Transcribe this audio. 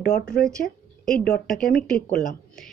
Dot রয়েছে, এই ডটটাকে আমি ক্লিক করলাম।